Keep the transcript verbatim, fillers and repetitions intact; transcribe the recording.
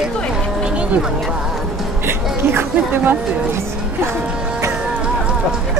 聞こえてますよね。